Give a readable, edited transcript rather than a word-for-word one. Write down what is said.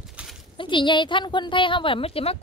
มันสิใหญ่ทันคนไทยเฮาบ่ มันสิมา